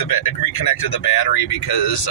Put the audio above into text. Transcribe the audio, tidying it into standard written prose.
Reconnected the battery because